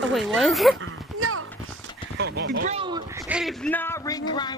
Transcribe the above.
Oh, wait, what? No. Bro, it's not Rick Grimes.